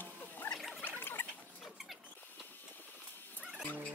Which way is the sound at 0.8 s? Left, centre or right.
Left.